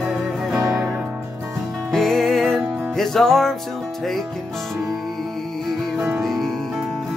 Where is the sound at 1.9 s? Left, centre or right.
Centre.